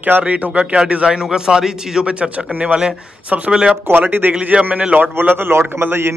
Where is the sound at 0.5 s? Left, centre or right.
Right.